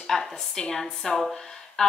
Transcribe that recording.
At the stand. So